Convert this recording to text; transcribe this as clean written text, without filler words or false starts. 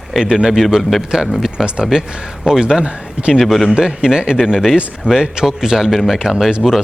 Edirne bir bölümde biter mi? Bitmez tabii. O yüzden ikinci bölümde yine Edirne'deyiz ve çok güzel bir mekandayız. Burası.